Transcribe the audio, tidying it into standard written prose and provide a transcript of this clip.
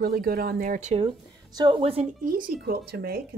Really good on there too. So it was an easy quilt to make.